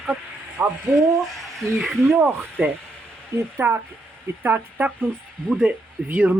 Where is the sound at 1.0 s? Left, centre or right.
Centre.